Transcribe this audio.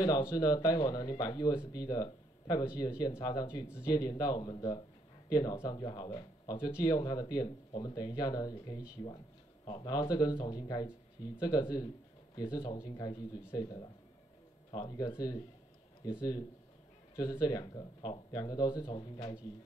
老师呢，待会呢，你把 USB 的 Type C 的线插上去，直接连到我们的电脑上就好了。好，就借用它的电，我们等一下呢也可以一起玩。好，然后这个是重新开机，这个是也是重新开机 reset 了。好，一个是也是就是这两个，好，两个都是重新开机。